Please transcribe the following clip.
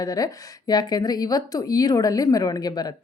ಇದ್ದಾರೆ. ಯಾಕೆಂದರೆ ಇವತ್ತು ಈ ರೋಡಲ್ಲಿ ಮೆರವಣಿಗೆ ಬರುತ್ತೆ.